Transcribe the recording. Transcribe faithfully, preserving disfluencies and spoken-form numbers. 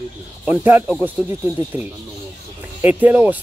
On third August twenty twenty-three, a tailor was.